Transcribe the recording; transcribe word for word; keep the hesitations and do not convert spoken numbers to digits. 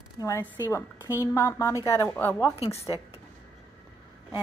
You wanna see what cane mom, mommy got a, a walking stick.